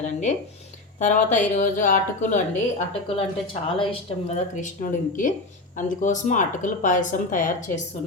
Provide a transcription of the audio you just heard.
అండి. తర్వాత ఈరోజు అటుకులు అండి. అటుకులు అంటే చాలా ఇష్టం కదా కృష్ణుడికి, అందుకోసం అటుకులు పాయసం తయారు చేస్తున్నాను.